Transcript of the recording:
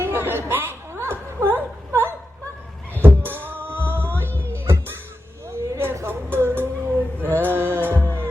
แปะ มึง มึง โอ้ย เรื่องของมึง เออ